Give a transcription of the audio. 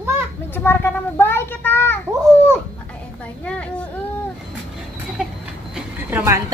Mah mencemarkan nama baik kita. Banyak. Heeh. Romantis.